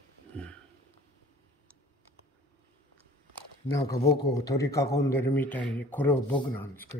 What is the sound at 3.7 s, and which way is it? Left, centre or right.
A man's voice, centre.